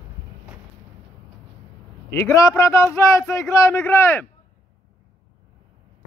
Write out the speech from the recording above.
Игра продолжается, играем, играем!